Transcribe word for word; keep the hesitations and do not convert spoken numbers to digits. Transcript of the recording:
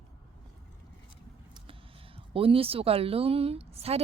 오니소갈룸.